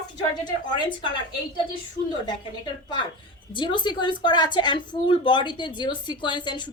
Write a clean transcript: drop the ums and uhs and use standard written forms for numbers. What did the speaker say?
জর্জেটের orange colour, এইটা যে সুন্দর দেখেন, এটার পার জিরো সিকোয়েন্স করা আছে এন্ড ফুল বডিতে zero sequence and.